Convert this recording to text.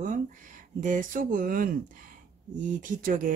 근데 쑥은 이 뒤쪽에.